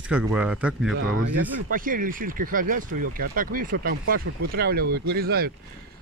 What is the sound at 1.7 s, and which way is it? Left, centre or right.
Speech, right.